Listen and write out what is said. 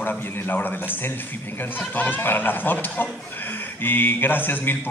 Ahora viene la hora de la selfie, vénganse todos para la foto. Y gracias mil por